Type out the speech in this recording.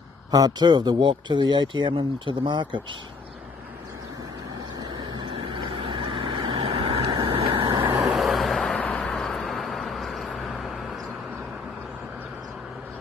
Part two of the walk to the ATM and to the markets.